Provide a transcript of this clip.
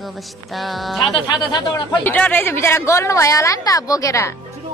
अवस्था। छिटो रहेछ बिचरा, गोल्नु भयो होला नि त बोकेर।